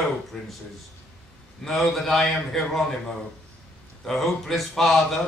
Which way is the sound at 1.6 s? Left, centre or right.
Centre.